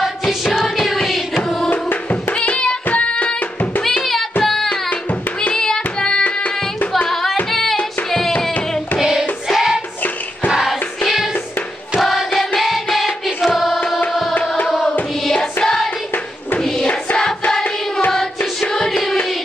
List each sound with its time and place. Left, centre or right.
0.0 s music: centre
1.7 s tabla: left
2.3 s music: left
3.8 s music: centre
7.5 s singing: centre
9.5 s hands: centre
12.0 s music: centre
17.2 s hands: centre
18.1 s music: centre